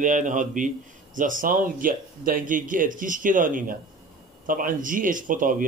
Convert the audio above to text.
line هات بي the sound G، دنگی G اتکیش که دانینه. طبعا GH قطابی.